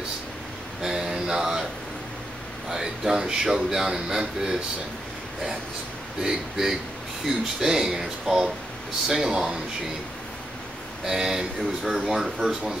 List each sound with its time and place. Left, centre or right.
0.8 s a sound: centre
2.7 s speech: centre
6.2 s speech: centre
11.1 s speech: centre